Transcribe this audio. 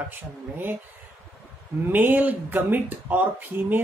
में मेल गमिट और फीमेल।